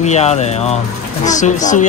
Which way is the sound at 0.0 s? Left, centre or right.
Left.